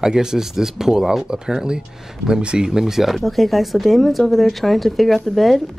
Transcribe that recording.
I guess it's this pull out apparently. Let me see. Let me see how. Okay guys, so Damon's over there trying to figure out the bed.